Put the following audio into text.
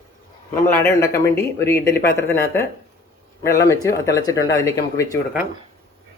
നമ്മൾ അട ഉണ്ടാക്കാൻ വേണ്ടി ഒരു ഇഡ്ഡലി പാത്രത്തിനകത്ത് വെള്ളം വെച്ച് അത് തിളച്ചിട്ടുണ്ട്. അതിലേക്ക് നമുക്ക് വെച്ച് കൊടുക്കാം.